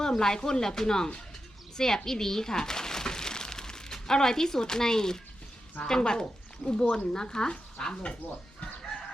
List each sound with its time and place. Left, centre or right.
0.0 s speech: centre
1.7 s a sound: centre
5.8 s speech: centre